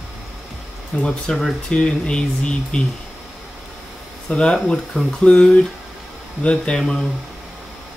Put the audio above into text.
And web server 2 in AZB. So that would conclude the demo.